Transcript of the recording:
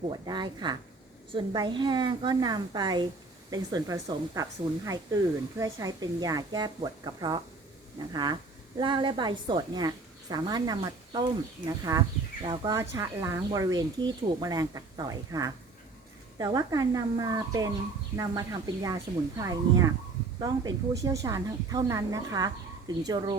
ปวดได้ค่ะ ส่วนใบแห้งก็นำไปเป็นส่วนผสมกับสมุนไพรอื่น เพื่อใช้เป็นยาแก้ปวดกระเพาะ นะคะรากและใบสดเนี่ยสามารถนำมาต้มนะคะ แล้วก็ชะล้างบริเวณที่ถูกแมลงกัดต่อยค่ะ แต่ว่าการนำมาทำเป็นยาสมุนไพรเนี่ยต้องเป็นผู้เชี่ยวชาญเท่านั้นนะคะ ถึงจะรู้